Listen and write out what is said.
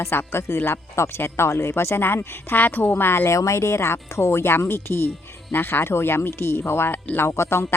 ศัพท์ก็คือรับตอบแชทต่อเลย เพราะฉะนั้นถ้าโทรมาแล้วไม่ได้รับโทรย้ำอีกทีนะคะ โทรย้ำอีกที เพราะว่าเราก็ต้อง